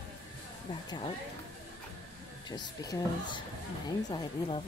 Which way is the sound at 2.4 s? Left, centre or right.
Centre.